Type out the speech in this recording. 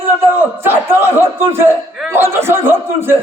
চারতলা ঘর তুলছে, মাদ্রাসার ঘর তুলছে।